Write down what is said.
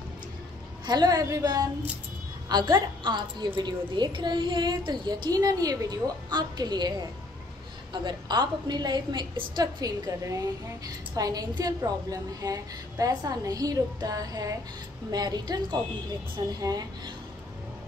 Hello everyone, अगर आप ये वीडियो देख रहे हैं तो यकीनन ये वीडियो आपके लिए है। अगर आप अपनी लाइफ में स्टक फील कर रहे हैं, फाइनेंशियल प्रॉब्लम है, पैसा नहीं रुकता है, मैरिटल कॉम्प्लिकेशन है।